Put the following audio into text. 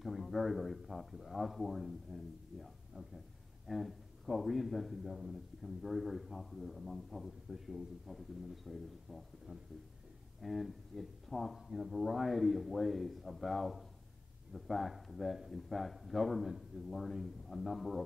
Becoming very, very popular. Osborne and yeah, okay. And it's called Reinventing Government. It's becoming very, very popular among public officials and public administrators across the country. And it talks in a variety of ways about the fact that, in fact, government is learning a number of